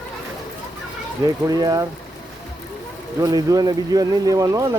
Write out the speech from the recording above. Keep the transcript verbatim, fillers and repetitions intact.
જય ખોડિયાર. જો લીધું એને બીજી વાર નહીં લેવાનું.